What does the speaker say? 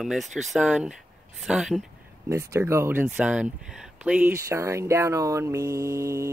Mr. Sun, Sun, Mr. Golden Sun, please shine down on me.